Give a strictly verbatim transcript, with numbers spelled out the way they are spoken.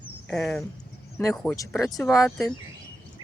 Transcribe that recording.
Е, не хоче працювати.